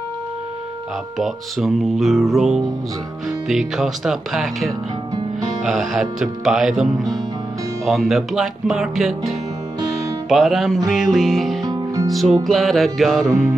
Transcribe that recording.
I bought some loo rolls, they cost a packet. I had to buy them on the black market, but I'm really so glad I got 'em.